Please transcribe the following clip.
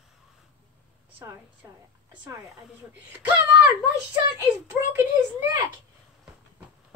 Sorry, I just went. Come on, my son is broken his neck!